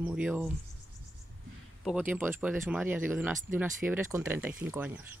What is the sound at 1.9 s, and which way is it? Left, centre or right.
Speech, centre.